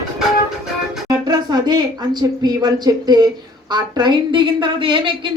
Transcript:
Address అదే అని చెప్పి వాళ్ళు చెప్తే ఆ ట్రైన్ దిగిన తర్వాత ఏమెక్కింది?